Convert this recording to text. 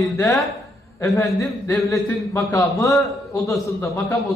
Efendim devletin makamı odasında, makam.